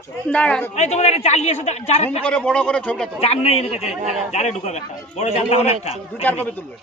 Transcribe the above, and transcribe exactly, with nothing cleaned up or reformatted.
দাঁড়ান। এই তোমাদের একটা জাল নিয়ে এসো, জাল। ঝুম করে বড় করে ছবিটা তোলো। জাল নেই এর কাছে, জালে ঢুকাবে একটা বড় জাল দাও না একটা। দু চার কপি তুলবে।